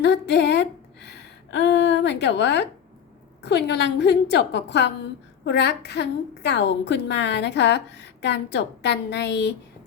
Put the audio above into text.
Not dead เออเหมือนกับว่า คุณกำลังเพิ่งจบกับความรักครั้งเก่าของคุณมานะคะ การจบกันใน